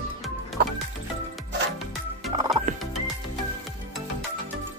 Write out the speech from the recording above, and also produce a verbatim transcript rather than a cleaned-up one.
(no speech)